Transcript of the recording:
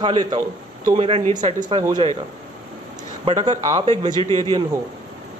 खा लेता हूँ तो मेरा नीड सेटिस्फाई हो जाएगा। बट अगर आप एक वेजिटेरियन हो।